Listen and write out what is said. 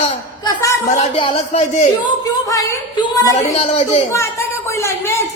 कसा? मराठी आलंच पाहिजे. क्यों, क्यों भाई, क्यों? मराठी आलं पाहिजे. तुमको आता है क्या कोई लैंग्वेज?